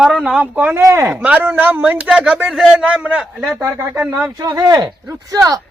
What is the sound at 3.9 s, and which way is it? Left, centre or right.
Speech, right.